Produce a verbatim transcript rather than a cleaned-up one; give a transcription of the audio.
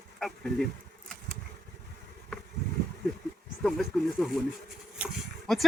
А, блін. Стамеску не загониш. Оце.